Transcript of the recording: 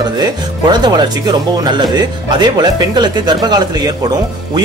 குழந்தை வளர்ச்சிக்கு ரொம்பவும் நல்லது. அதே போல பெண்களுக்கு கர்ப்ப காலத்தில் ஏற்படும்.